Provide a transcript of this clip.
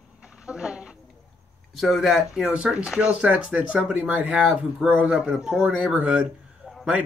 Okay. So that, you know, certain skill sets that somebody might have who grows up in a poor neighborhood might